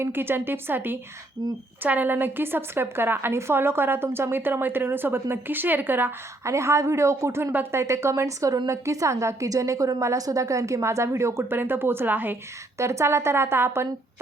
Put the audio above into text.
Kitchen टिप्ससाठी चॅनलला नक्की subscribe करा आणि फॉलो करा, तुमच्या मित्रमैत्रिणीसोबत नक्की शेअर करा. आणि हा व्हिडिओ कुठून बघताय ते कमेंट्स करून नक्की सांगा की जेणेकरून मलासुद्धा कळेल की माझा व्हिडिओ कुठपर्यंत पोहोचला आहे. तर चला तर आता आपण.